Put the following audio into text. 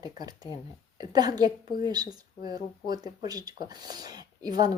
Картини. Так як пише свої роботи, божечко. Іван.